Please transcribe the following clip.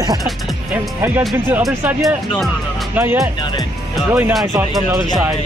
Have you guys been to the other side yet? No. Not yet? Not yet. It's really nice from the other side.